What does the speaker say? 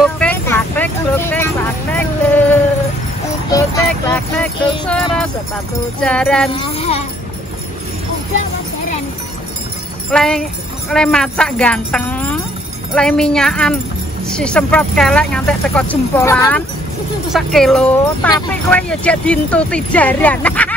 Tek lak tek tek lak tek tek lak tek suara sepatu jaran. Udah apa jaran? Le macak ganteng, le minyakan si semprot kelek ngantek teko jempolan sak kilo, tapi kowe ya jek dintuti jaran.